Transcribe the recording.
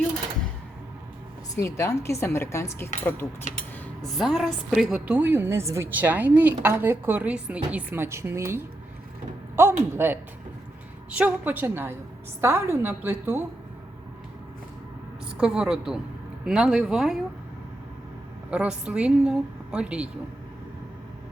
Сніданки з американських продуктів. Зараз приготую незвичайний, але корисний і смачний омлет. З чого починаю? Ставлю на плиту сковороду, наливаю рослинну олію.